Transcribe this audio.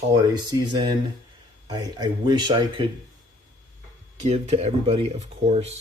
Holiday season. I wish I could give to everybody, of course.